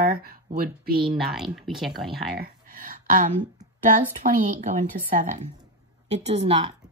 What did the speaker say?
Would be 9. We can't go any higher. Does 28 go into 7? It does not.